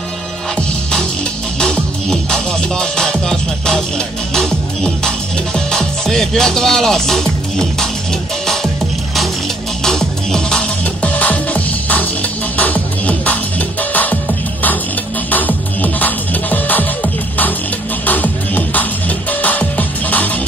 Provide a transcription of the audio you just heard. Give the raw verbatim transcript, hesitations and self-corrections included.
Ez az, tartsd meg, tartsd meg, tartsd meg. Szép, jöhet a válasz!